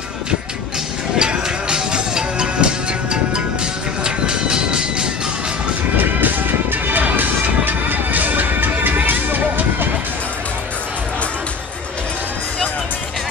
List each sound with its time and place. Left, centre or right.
1.1 s music: right
4.0 s train: right
5.9 s music: right